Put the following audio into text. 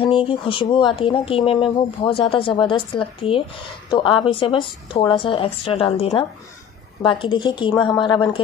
धनिया की खुशबू आती है ना कीमे में, वो बहुत ज़्यादा ज़बरदस्त लगती है। तो आप इसे बस थोड़ा सा एक्स्ट्रा डाल देना। बाकी देखिए कीमा हमारा बनके।